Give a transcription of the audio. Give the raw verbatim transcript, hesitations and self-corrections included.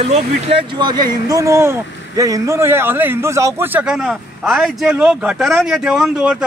लोक विटले जिवाक. हे हिंदू न्हू, हे हिंदू न्हू, हे असले हिंदू जावकूच शकना. आयज जे लोक गटरान हे देवांक दवरता.